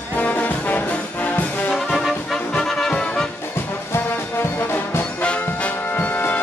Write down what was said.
(no speech)